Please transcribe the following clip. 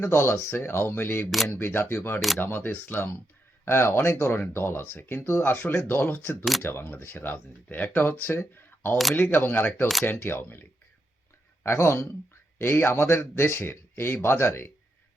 দল আছে, আওয়ামী লীগ, বিএনপি, জাতীয় পার্টি, জামাতে ইসলাম, হ্যাঁ, অনেক ধরনের দল আছে। কিন্তু আসলে দল হচ্ছে দুইটা বাংলাদেশের রাজনীতিতে। একটা হচ্ছে আওয়ামী লীগ এবং আরেকটা হচ্ছে অ্যান্টি আওয়ামী লীগ। এখন এই আমাদের দেশের এই বাজারে